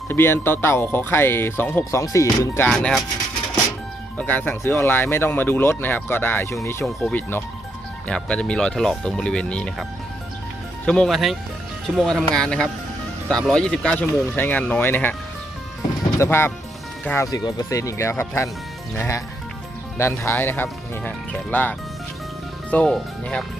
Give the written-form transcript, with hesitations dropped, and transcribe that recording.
ทะเบียนต่อเต่าขอไข่ 2624 บึงกาฬนะครับ ต้องการสั่งซื้อออนไลน์ไม่ต้องมาดูรถนะครับ ก็ได้ช่วงนี้ช่วงโควิดเนาะ นะครับก็จะมีรอยถลอกตรงบริเวณนี้นะครับ ชั่วโมงการทำงานนะครับ 329 ชั่วโมงใช้งานน้อยนะฮะ สภาพ 90กว่าเปอร์เซ็นต์อีกแล้วครับท่านนะฮะ ด้านท้ายนะครับนี่ฮะแขนลาก โซ่นี่ครับ